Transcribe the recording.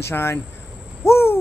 Sunshine. Woo!